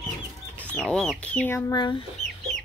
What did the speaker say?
Just a little camera.